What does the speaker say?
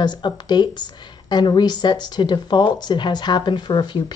Does updates and resets to defaults. It has happened for a few